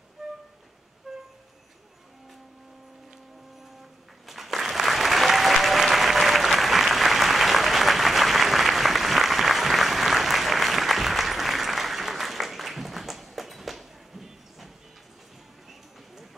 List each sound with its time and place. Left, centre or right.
0.2 s train: centre
4.3 s applause: centre